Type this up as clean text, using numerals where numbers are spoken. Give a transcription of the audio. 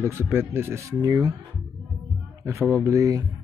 Looks of it, this is new and probably